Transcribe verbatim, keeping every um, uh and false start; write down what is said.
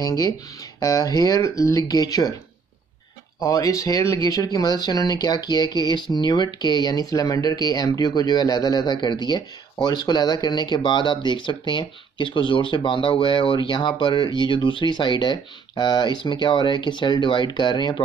कहेंगे hair ligature. और इस हेयर लिगेचर की मदद से उन्होंने क्या किया है कि इस न्यूट के यानी सैलामेंडर के एम्ब्रियो को जो है लहदा लहदा कर दिया है। और इसको लहदा करने के बाद आप देख सकते हैं कि इसको ज़ोर से बांधा हुआ है और यहाँ पर ये जो दूसरी साइड है इसमें क्या हो रहा है कि सेल डिवाइड कर रहे हैं।